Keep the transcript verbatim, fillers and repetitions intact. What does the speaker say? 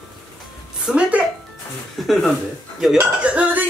冷て。なんで？いやいやいや。